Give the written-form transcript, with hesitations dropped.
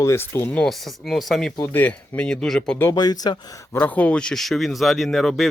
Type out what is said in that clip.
Листу. Ну, самі плоди мені дуже подобаються, враховуючи, що він взагалі не робив.